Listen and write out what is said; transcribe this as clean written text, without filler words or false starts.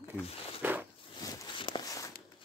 Okay.